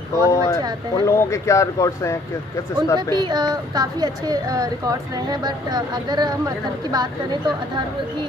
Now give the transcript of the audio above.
तो और भी बच्चे आते हैं। उन लोगों के क्या रिकॉर्ड्स हैं, कैसे स्तर पे? उनके भी काफ़ी अच्छे रिकॉर्ड्स रहे हैं, बट अगर हम अथर्व की बात करें तो अथर्व की।